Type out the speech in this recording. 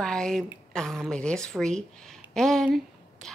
It is free, and